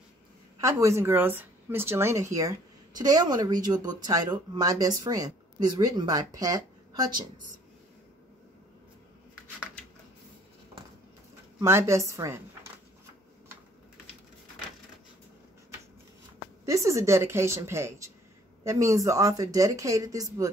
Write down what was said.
Hi, boys and girls. Miss Jelena here. Today I want to read you a book titled My Best Friend. It is written by Pat Hutchins. My Best Friend. This is a dedication page. That means the author dedicated this book